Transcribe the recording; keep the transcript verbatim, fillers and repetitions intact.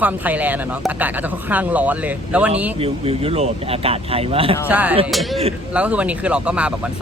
ความไทยแลนด์อะเนาะอากาศก็จะค่อนข้างร้อนเลย แล้ววันนี้ วิววิวยุโรปแต่อากาศไทยมาก ใช่ แล้วก็คือวันนี้คือเราก็มาแบบวัน